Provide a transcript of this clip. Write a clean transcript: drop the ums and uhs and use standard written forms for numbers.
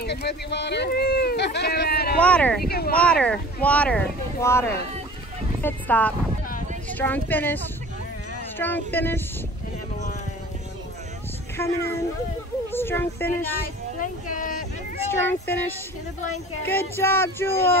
Water, water, water, water. Pit stop. Strong finish. Strong finish. She's coming in. Strong finish. Strong finish. Good job, Jewel.